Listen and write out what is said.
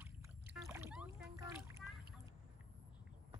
Mình cút nhanh con.